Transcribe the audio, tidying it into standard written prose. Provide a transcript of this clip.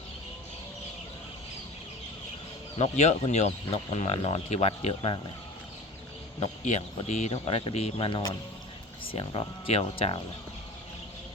นกเยอะคุณโยม นกมันมานอนที่วัดเยอะมากเลย นกเอี้ยงก็ดี นกอะไรก็ดีมานอน เสียงร้องเจียวจ้าวเลย